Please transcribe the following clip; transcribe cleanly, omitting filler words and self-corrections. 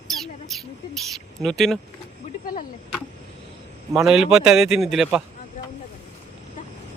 నువ్వు తిను. బుడ్డి పిల్లల్ని. మనం వెళ్ళిపోతే అదే తినిద్దిలేపా. గ్రౌండ్లో.